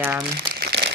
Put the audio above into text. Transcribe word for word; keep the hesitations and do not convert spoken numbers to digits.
Um,